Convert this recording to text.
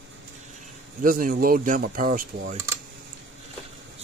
It doesn't even load down my power supply.